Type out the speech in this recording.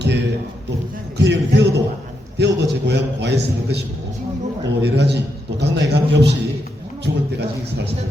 이렇게 또 국회의원이 되어도 제 고향 고아에서 살 것이고 또 여러 가지 또 당나에 관계없이 죽을 때까지 살.